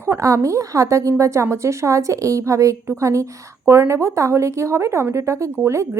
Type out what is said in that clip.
এখন আমি হাতা কিংবা চামচের সাহায্যে এইভাবে একটুখানি করে নেব, তাহলে কি হবে, টমেটোটাকে গলে।